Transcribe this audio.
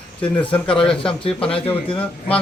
निरसन करावे अशी आमची पन्हाळ्याच्या वतीनं मागणी.